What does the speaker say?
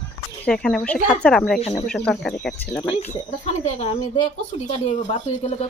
সে এখানে বসে খাচ্ছে আর আমরা এখানে বসে তরকারি কাটছিলাম আর কি। আমি দে কচুরি কাটি। ভাত হয়ে গেলে।